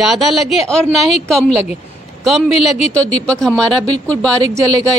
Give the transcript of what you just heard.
ज़्यादा लगे और ना ही कम लगे। कम भी लगी तो दीपक हमारा बिल्कुल बारीक जलेगा।